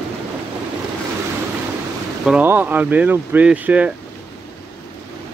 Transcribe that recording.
Però almeno un pesce.